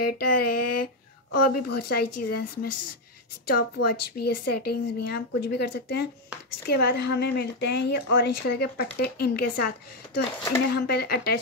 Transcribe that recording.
है और भी बहुत सारी चीज़ें हैं इसमें, स्टॉप वॉच भी है, सेटिंग्स भी हैं, आप कुछ भी कर सकते हैं। उसके बाद हमें मिलते हैं ये ऑरेंज कलर के पट्टे इनके साथ, तो इन्हें हम पहले अटैच।